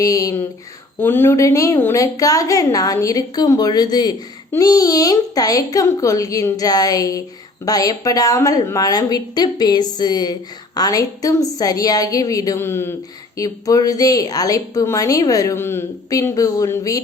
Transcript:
உன்னுடனே உனக்காக நான் இருக்கும் பொழுது நீ ஏன் தயக்கம் கொள்கின்றாய்? பயப்படாமல் மனம் விட்டு பேசு, அனைத்தும் சரியாகிவிடும். இப்பொழுதே அழைப்பு மணி வரும். பின்பு உன்.